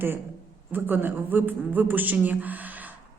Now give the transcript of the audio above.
Випущені.